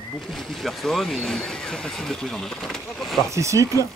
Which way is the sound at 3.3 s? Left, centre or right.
Right.